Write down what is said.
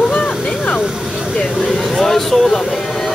目が大きいんだよね。かわいそうだね。